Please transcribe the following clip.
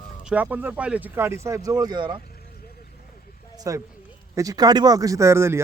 शिवाय आपण जर पाहिले याची काडी, साहेब जवळ घ्या जरा. साहेब, याची काडी बघा कशी तयार झाली.